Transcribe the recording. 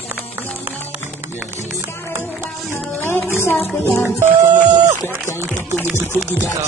Yeah.